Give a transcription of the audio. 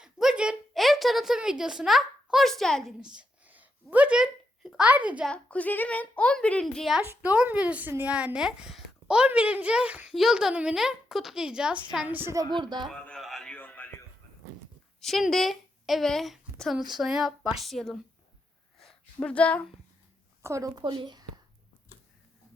Bugün ev tanıtım videosuna hoş geldiniz. Bugün ayrıca kuzenimin 11. yaş doğum günüsünü, yani 11. yıl dönümünü kutlayacağız. Kendisi de burada. Şimdi eve tanıtmaya başlayalım. Burada Koropoli.